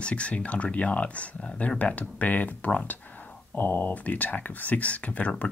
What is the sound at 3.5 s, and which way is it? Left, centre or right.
Speech, left.